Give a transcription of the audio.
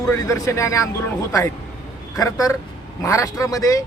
निदर्शने आणि आंदोलन होत आहेत. खरं तर महाराष्ट्रामध्ये.